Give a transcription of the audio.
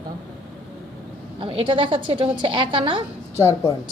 আমি এটা দেখাচ্ছি, এটা হচ্ছে 1 আনা 4 পয়েন্ট।